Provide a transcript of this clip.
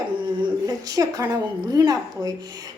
லட்சிய கனவும் வீணாக போய்.